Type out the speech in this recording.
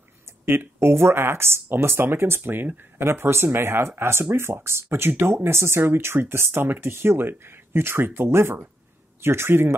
It overacts on the stomach and spleen, and a person may have acid reflux. But you don't necessarily treat the stomach to heal it. You treat the liver. You're treating the